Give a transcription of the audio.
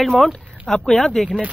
Mount आपको यहाँ देखने।